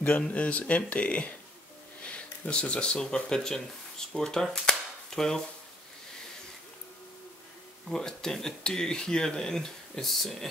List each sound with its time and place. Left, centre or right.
0.3 s speech: left; by 5.4 s centre
7.9 s speech: centre